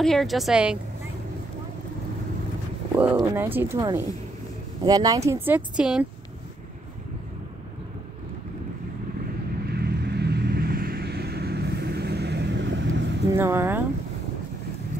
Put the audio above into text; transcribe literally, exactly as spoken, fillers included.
Here, just saying. Whoa, nineteen twenty. I got nineteen sixteen. Nora.